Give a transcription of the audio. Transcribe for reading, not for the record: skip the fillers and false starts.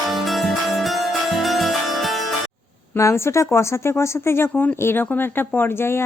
মাংসটা কষাতে কষাতে যখন এরকম একটা পর্যায়ে